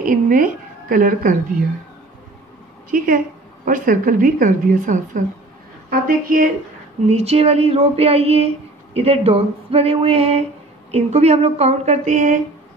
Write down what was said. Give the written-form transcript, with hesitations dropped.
इनमें कलर कर दिया है, ठीक है, और सर्कल भी कर दिया साथ साथ। अब देखिए नीचे वाली रो पे आइए, इधर डॉग्स बने हुए हैं, इनको भी हम लोग काउंट करते हैं।